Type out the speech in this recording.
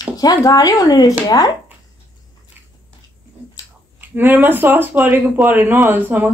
यहाँ गाह्रै हुने रहेछ यार। मेरोमा सस परेको परेन अहिलेसम्म।